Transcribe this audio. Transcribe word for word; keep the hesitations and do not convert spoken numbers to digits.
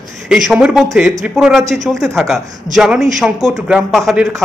এই সময়ের মধ্যে ত্রিপুরা রাজ্যে চলতে থাকা জ্বালানি সংকট, গ্রাম পাহাড়ের।